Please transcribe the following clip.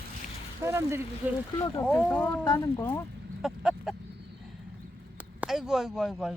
사람들이 그걸 클로즈업해서 따는 거. 아이고 아이고 아이고 아이고.